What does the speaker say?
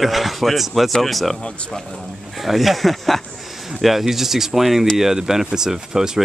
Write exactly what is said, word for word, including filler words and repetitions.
Let's let's hope so. I'll spotlight on me. Uh, yeah. Yeah, he's just explaining the uh, the benefits of post-race.